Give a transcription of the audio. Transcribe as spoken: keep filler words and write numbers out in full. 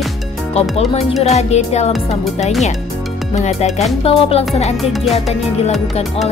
Kompol Mansyur Ade dalam sambutannya mengatakan bahwa pelaksanaan kegiatan yang dilakukan oleh